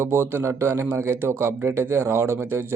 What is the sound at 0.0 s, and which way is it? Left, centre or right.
A man's voice, right.